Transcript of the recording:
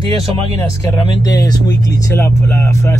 Eso, máquinas, que realmente es muy cliché la frase.